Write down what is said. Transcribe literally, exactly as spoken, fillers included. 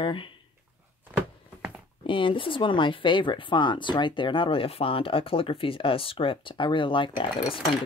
And this is one of my favorite fonts right there. Not really a font, a calligraphy uh, script. I really like that. That was fun to